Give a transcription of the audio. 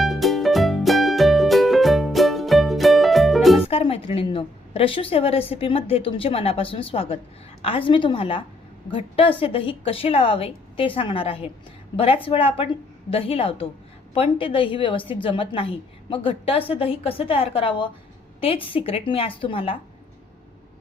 नमस्कार मैत्रिणींनो, रशू सेवा रेसिपीमध्ये तुमचे मनापासून स्वागत. आज मी तुम्हाला घट्ट असे दही कसे लावावे ते सांगणार आहे. बऱ्याच वेळा आपण दही लावतो पण ते दही व्यवस्थित जमत नाही. मग घट्ट असं दही कसं तयार करावं तेच सिक्रेट मी आज तुम्हाला.